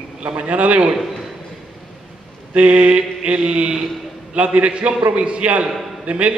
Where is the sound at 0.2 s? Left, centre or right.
Right.